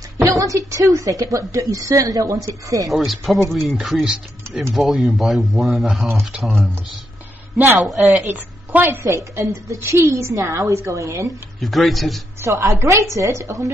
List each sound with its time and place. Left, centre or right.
0.2 s a woman's voice: right
3.4 s speech: centre
7.5 s a man's voice: right
8.9 s a woman's voice: right
11.6 s speech: centre
12.4 s a woman's voice: right